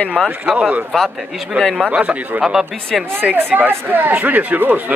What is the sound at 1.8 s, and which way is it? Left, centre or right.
Speech, right.